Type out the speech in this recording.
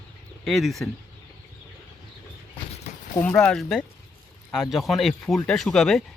এই দেখছেন কুমড়া আসবে, আর যখন এই ফুলটা শুকাবে।